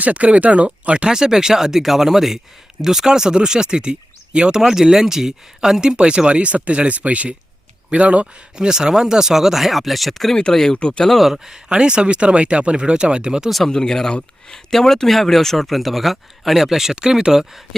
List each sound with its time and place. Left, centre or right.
0.0 s speech: right
1.0 s speech: centre; by 8.3 s right
8.5 s speech: centre
10.3 s speech: centre
11.3 s speech: centre
11.7 s speech: right
13.7 s speech: centre
16.9 s speech: centre